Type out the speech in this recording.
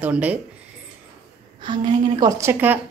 അതുകൊണ്ട് അങ്ങനെ ഇങ്ങനെ കുറച്ചൊക്കെ.